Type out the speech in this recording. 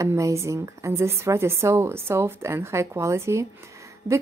Amazing. And this thread is so soft and high quality. Big